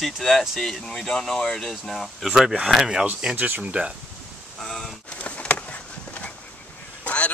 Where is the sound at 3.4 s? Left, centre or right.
Right.